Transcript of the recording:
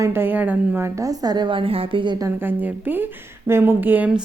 అయ్యాడనమాట. సరే వాడిని హ్యాపీ చేయడానికి అని చెప్పి మేము గేమ్స్.